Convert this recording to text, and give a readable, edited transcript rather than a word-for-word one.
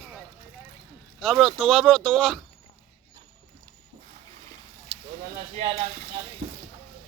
Ah bro, tuwa bro, tuwa. Wala na siya lang.